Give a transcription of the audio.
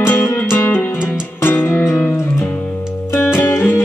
(no speech)